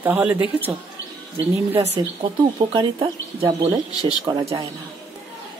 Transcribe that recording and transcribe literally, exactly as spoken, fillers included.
তাহলে দেখেছ যে নিম গাছের কত উপকারিতা, যা বলে শেষ করা যায় না।